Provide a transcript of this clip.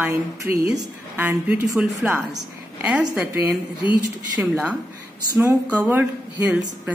Pine trees and beautiful flowers. As the train reached Shimla, snow-covered hills.